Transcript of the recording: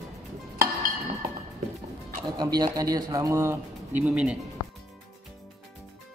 Kita akan biarkan dia selama 5 minit.